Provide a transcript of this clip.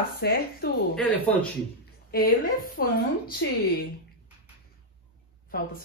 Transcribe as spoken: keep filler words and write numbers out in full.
Certo. Elefante. Elefante. Falta.